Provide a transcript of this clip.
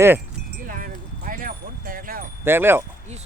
อีหลานั่นไปแล้วขนแตกแล้ว แตกแล้ว อี